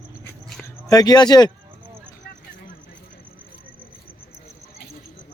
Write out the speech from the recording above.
হ্যাঁ, কি আছে?